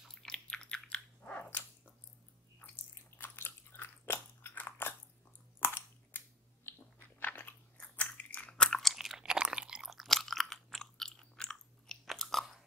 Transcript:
(no speech)